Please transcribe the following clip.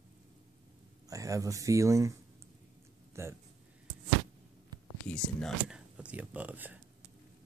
I have a feeling that he's none of the above.